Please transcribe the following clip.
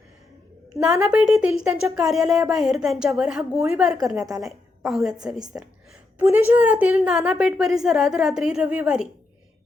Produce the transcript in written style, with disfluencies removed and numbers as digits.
नानापेठ येथील त्यांच्या कार्यालयाबाहेर त्यांच्यावर हा गोळीबार करण्यात आलाय. पाहुयात सविस्तर. पुणे शहरातील नानापेठ परिसरात रात्री रविवारी.